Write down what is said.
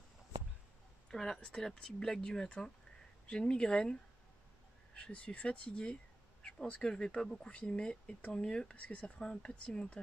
Voilà, c'était la petite blague du matin. J'ai une migraine, je suis fatiguée, je pense que je vais pas beaucoup filmer et tant mieux parce que ça fera un petit montage.